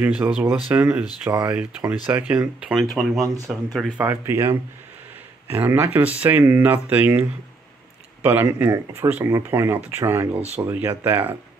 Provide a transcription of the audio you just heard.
To those who will listen, it is July 22nd, 2021, 7:35 p.m. And I'm not going to say nothing, but first I'm going to point out the triangles so that you got that.